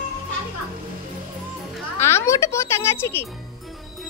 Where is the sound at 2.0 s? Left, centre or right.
Centre.